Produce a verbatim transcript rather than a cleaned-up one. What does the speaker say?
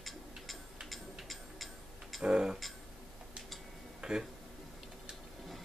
Äh. Okay.